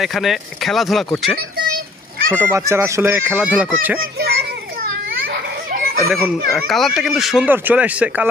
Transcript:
এখানে খেলাধুলা করছে, ছোট বাচ্চারা আসলে খেলাধুলা করছে। দেখুন কালারটা কিন্তু সুন্দর চলে এসছে।